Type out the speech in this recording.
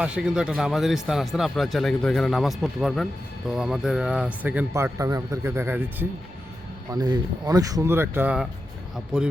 পাশে কিন্তু একটা নামাজের স্থান আছে, আপনারা চাইলে কিন্তু এখানে নামাজ পড়তে পারবেন। তো আমাদের সেকেন্ড পার্টটা আমি আপনাদেরকে দেখাই দিচ্ছি। মানে অনেক সুন্দর একটা পরিবেশ।